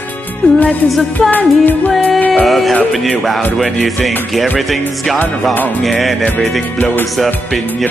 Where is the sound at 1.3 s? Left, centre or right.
Left.